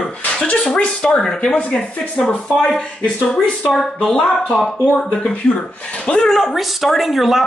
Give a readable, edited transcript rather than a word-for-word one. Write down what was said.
So just restart it, okay? Once again, fix number 5 is to restart the laptop or the computer. Believe it or not, restarting your laptop